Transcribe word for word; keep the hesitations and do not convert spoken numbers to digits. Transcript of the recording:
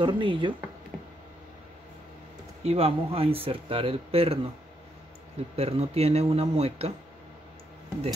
Tornillo y vamos a insertar el perno. El perno tiene una mueca. De